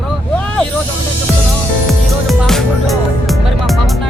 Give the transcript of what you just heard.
ఈ రోజు ఒకటే చెప్తున్నాం, ఈ రోజు పాలకొండలో మరి మా పవన్.